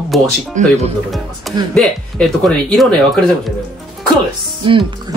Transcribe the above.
防止ということでございます。で、これね、色ね、分かりづらいかもしれないけど、黒です。うん。